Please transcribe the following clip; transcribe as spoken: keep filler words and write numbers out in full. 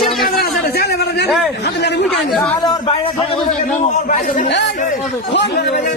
তাহলে ওর বাইরে।